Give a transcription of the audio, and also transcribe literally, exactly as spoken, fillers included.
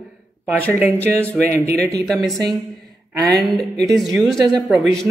Partial dentures where anterior teeth are missing, and it is used as a provisional.